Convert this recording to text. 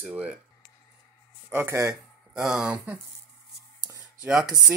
To it. Okay. Y'all can see.